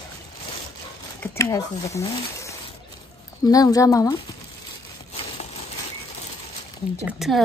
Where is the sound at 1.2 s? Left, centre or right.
Centre.